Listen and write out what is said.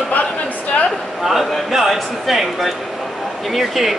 Button instead? Huh? No, it's the thing, but give me your key.